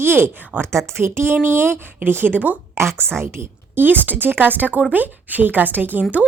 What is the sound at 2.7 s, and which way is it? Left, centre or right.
A woman's voice, right.